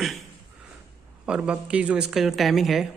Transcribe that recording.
और बाकी जो इसका जो टाइमिंग है।